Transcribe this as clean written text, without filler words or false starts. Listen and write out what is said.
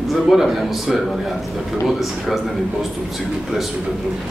Zaboravljamo sve varijante, dakle vode se kazneni postupci, idu presude protiv.